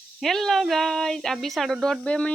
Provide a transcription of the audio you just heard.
Hello guys, આ બિસાડો 1.5-2 મહિના.